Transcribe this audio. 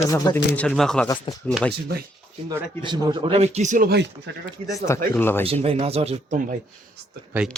মিন শাররি মা খালাক। আস্তাগফিরুল্লাহ ভাই। ভাই, ওটা ভাই কি ছিল ভাই? আস্তাগফিরুল্লাহ ভাই। হোসেন ভাই, না যাওয়ার উত্তম ভাই। ভাই।